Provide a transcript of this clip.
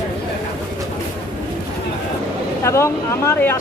Ebong amar ei